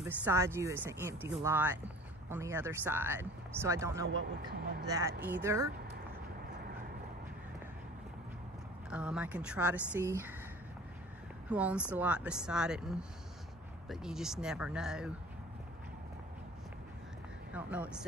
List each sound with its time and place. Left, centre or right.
0.0 s speech: centre
4.6 s speech: right
4.8 s speech: centre
8.9 s a woman's voice: centre
11.4 s a woman's voice: centre
17.5 s speech: centre